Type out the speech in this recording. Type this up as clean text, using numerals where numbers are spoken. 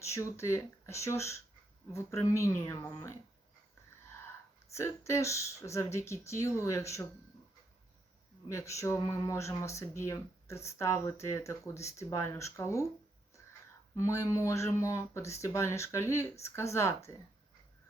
Чути, а що ж випромінюємо ми. Це теж завдяки тілу, якщо ми можемо собі представити таку десятибальну шкалу, ми можемо по десятибальній шкалі сказати,